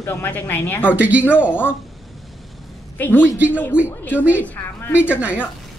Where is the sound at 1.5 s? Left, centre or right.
Left.